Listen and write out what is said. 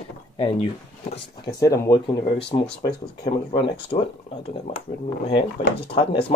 And you, because like I said, I'm working in a very small space because the camera's right next to it. I don't have much room to move my hand, but you just tighten as much.